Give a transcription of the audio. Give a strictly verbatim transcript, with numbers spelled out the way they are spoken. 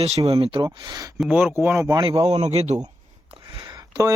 એ સિવાય મિત્રો, બોર કૂવાનું પાણી પાવાનું કીધું તો.